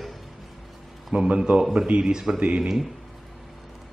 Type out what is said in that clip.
Membentuk berdiri seperti ini.